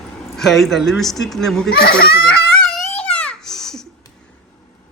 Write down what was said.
হ্যাঁ, এই দা লিপস্টিক নিয়ে মুখে কি করেছে দেখ।